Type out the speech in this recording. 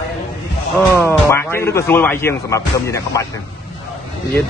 អូ បាក់ជាងឬក៏ស្រួលវាយជាងសម្រាប់ខ្ញុំជាអ្នកក្បាច់ហ្នឹង? និយាយ។